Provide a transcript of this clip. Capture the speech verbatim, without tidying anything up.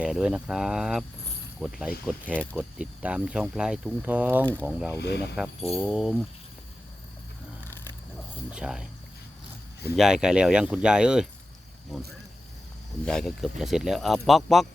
ร์ด้วยนะครับ กดไลค์กดแชร์กดติดตามช่องพลายถุงทองของเราด้วยนะครับผม อ่าคุณชาย คุณยายใกล้แล้วยังคุณยายเอ้ย นู่น คุณยายก็เกือบจะเสร็จแล้วอ่ะป๊อกป๊อก